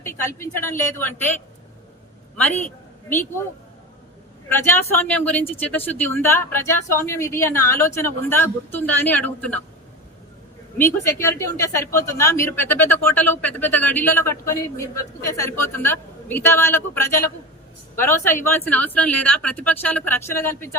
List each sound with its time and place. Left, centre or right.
0.0 s speech: centre
4.6 s speech: centre
10.8 s speech: centre